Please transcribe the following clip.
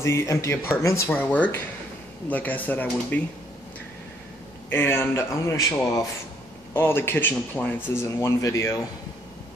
The empty apartments where I work, like I said I would be. And I'm going to show off all the kitchen appliances in one video.